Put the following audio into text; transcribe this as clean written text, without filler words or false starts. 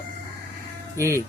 ఈ